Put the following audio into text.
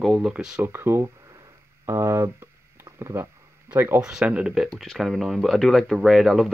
Gold look is so cool. Look at that. It's like off-centered a bit, which is kind of annoying, but I do like the red. I love